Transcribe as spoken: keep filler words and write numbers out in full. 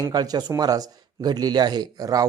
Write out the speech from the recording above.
सायंकाळच्या सुमारास घडलेली आहे. राव.